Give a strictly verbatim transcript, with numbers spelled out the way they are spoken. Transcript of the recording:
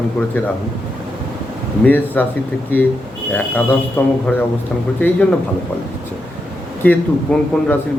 করেছে রাহু মেষ রাশি থেকে একাদশতম ঘরে অবস্থান করছে, এই জন্য ভালো ফল দিচ্ছে। কেতু কোন কোন রাশির?